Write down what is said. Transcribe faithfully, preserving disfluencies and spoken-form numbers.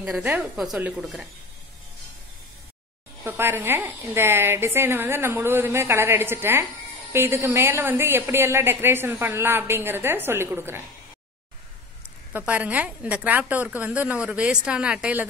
அப்படிங்கிறத இப்போ சொல்லி கொடுக்குறேன். இப்போ பாருங்க, இந்த டிசைனை வந்து நான் முழுவதுமே கலர் அடிச்சிட்டேன். இப்போ இதுக்கு மேலே வந்து எப்படியெல்லாம் டெக்கரேஷன் பண்ணலாம் அப்படிங்கிறத சொல்லி கொடுக்குறேன். இப்போ பாருங்க, இந்த கிராஃப்ட் ஒர்க்கு வந்து நான் ஒரு வேஸ்டான அட்டையில.